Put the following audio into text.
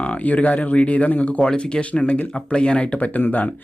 ഈ ഒരു കാര്യം റീഡ് ചെയ്താൽ നിങ്ങൾക്ക് ക്വാളിഫിക്കേഷൻ ഉണ്ടെങ്കിൽ അപ്ലൈ ചെയ്യാനായിട്ട് പറ്റുന്നതാണ്.